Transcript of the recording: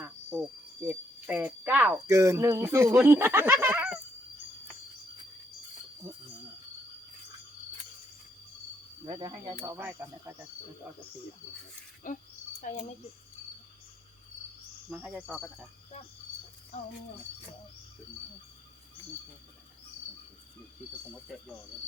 6 7 8 9 เกิน 10 เดี๋ยวให้ยายซอไหว้ก่อนนะก็จะ ใครยังไม่จุด มาให้ยายซอก็ได้ เอาอันนี้เหรอ ที่เขาคงว่าเจาะยอเลย